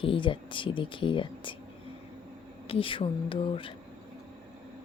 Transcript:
দেখেই যাচ্ছি, দেখেই যাচ্ছি, কি সুন্দর।